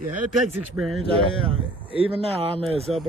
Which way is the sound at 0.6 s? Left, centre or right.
Centre.